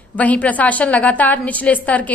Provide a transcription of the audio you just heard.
वहीं प्रशासन लगातार निचले स्तर के